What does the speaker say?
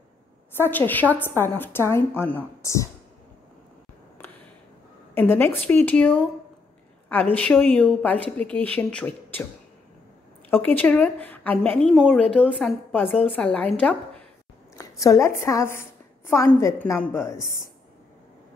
such a short span of time or not. In the next video, I will show you multiplication trick 2. Okay children, and many more riddles and puzzles are lined up. So let's have fun with numbers.